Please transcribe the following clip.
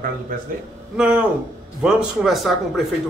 Do PSD? Não, vamos conversar com o prefeito.